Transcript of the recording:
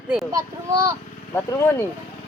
বাথরুমো। বাথরুমো নি?